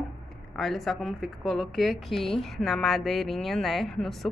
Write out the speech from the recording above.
Olha só como fica. Coloquei aqui na madeirinha, né? No